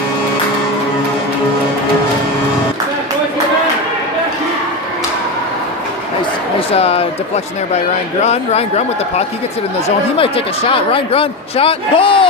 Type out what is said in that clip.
Nice deflection there by Ryan Grund. Ryan Grund with the puck. He gets it in the zone. He might take a shot. Ryan Grund, shot, goal!